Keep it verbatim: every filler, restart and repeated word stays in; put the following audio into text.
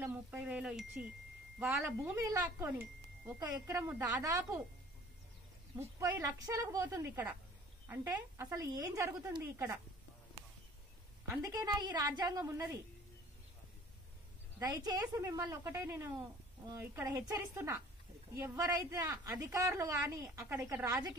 ముప్పై వేలు ఇచ్చి వాళ్ళ భూమిని లాక్కొని ఒక ఎకరము దాదాపు ముప్పై లక్షలకు పోతుంది ఇక్కడ. అంటే అసలు ఏం జరుగుతుంది ఇక్కడ? అందుకేనా ఈ రాజ్యాంగం ఉన్నది? దయచేసి మిమ్మల్ని ఒకటే నేను ఇక్కడ హెచ్చరిస్తున్నా, ఎవరైతే అధికారులు కానీ అక్కడ ఇక్కడ రాజకీయ.